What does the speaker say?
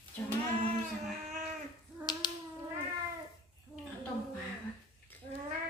จองแม่ว่าไม่สบาย เอาต้มปลาก่อน